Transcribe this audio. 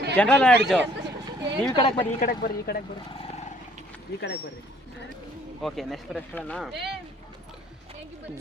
General knowledge. ನೀವು ಈ ಕಡೆಗೆ ಬರ್ರಿ, ಈ ಕಡೆಗೆ ಬರ್ರಿ, ಈ ಕಡೆಗೆ ಬರ್ರಿ, ಈ ಕಡೆಗೆ ಬರ್ರಿ. ಓಕೆ, ನೆಕ್ಸ್ಟ್ ಪ್ರಶ್ನೆ.